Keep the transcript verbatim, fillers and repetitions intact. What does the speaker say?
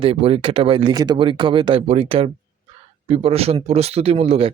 এই পরীক্ষাটা ভাই লিখিত পরীক্ষা হবে, তাই পরীক্ষার প্রিপারেশন প্রস্তুতিমূলক।